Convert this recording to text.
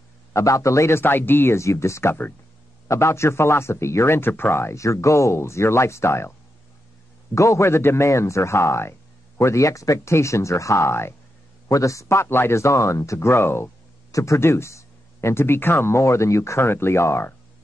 about the latest ideas you've discovered, about your philosophy, your enterprise, your goals, your lifestyle. Go where the demands are high, where the expectations are high, where the spotlight is on to grow, to produce, and to become more than you currently are.